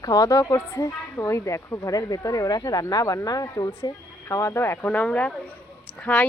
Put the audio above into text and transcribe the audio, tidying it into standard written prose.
খাওয়া দাওয়া করছে। ওই দেখো ঘরের ভেতরে ওরা সব রান্না বান্না চলছে, খাওয়া দাওয়া। এখন আমরা খাই।